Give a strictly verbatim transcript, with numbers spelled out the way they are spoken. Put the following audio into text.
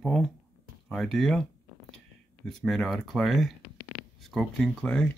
Idea. It's made out of clay, sculpting clay.